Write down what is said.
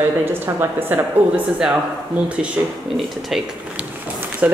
They just have like the setup. Oh, this is our multishoe we need to take. So